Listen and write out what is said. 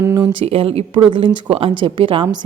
నుంచి ఇప్పుడు వదిలించుకో అని చెప్పి రామ్.